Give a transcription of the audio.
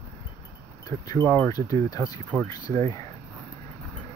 Took 2 hours to do the Tusky Portage today.